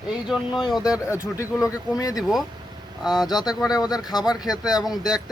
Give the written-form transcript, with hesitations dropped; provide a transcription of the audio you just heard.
এই জন্যই ওদের ঝুঁটিগুলোকে কমিয়ে দিব, যাতে করে ওদের খাবার খেতে এবং দেখতে।